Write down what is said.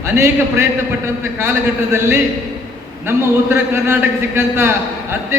ಅನೇಕ ಪ್ರಯತ್ನ ಪಟ್ಟಂಥ ಕಾಲಘಟ್ಟದಲ್ಲಿ ನಮ್ಮ ಉತ್ತರ ಕರ್ನಾಟಕ ಸಿಕ್ಕಂಥ ಅಧ್ಯಕ್ಷ.